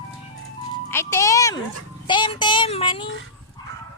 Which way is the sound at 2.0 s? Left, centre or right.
Centre.